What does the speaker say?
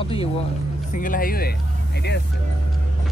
Single highway idea আছে।